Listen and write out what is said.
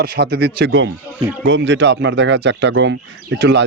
সাথে দিচ্ছে গম, গম যেটা আপনার দেখা যাচ্ছে একটা গম একটু লাল।